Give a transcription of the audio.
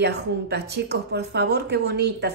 Juntas, chicos, por favor, qué bonitas.